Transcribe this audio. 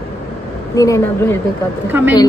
ನೀನೇನಾದರೂ ಹೇಳಬೇಕಾದ್ರೆ.